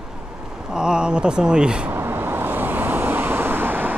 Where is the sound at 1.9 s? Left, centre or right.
Right.